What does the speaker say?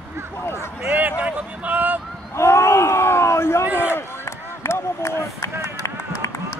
Weer, kijk op je man! Oh, jammer! Jammer, boy!